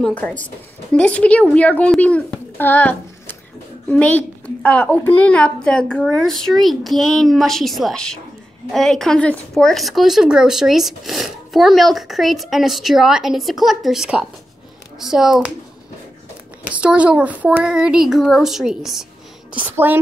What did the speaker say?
Cards. In this video, we are going to be opening up the Grossery Gang Mushy Slush. It comes with 4 exclusive groceries, 4 milk crates, and a straw, and it's a collector's cup. So, stores over 40 groceries. Display.